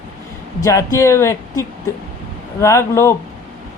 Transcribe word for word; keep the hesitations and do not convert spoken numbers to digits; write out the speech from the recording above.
जातीय व्यक्तित्व, राग, लोभ.